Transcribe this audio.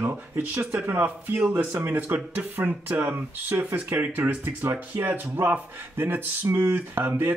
It's just that when I feel this, I mean, it's got different surface characteristics. Like here it's rough, then it's smooth, there.